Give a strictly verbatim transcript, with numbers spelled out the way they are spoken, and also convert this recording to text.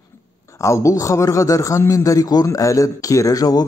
Ал бұл хабарға Дархан мен Дарикорн әлі кері жауап.